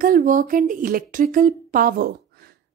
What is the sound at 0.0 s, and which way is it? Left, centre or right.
Speech, right.